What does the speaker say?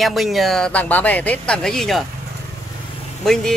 Em mình tặng ba mẹ Tết tặng cái gì nhở? Mình thì.